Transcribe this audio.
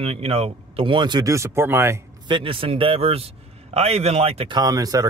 You know, the ones who do support my fitness endeavors. I even like the comments that are